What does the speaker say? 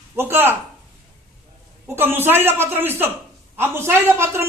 ఒక ముసాయిదా పత్రం ఇస్తాం. ఆ ముసాయిదా పత్రం.